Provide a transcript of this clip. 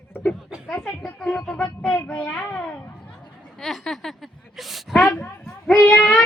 कसं टुकमुक बघतय बया. भैया.